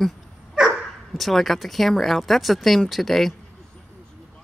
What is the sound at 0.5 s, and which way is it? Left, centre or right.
Dog, centre.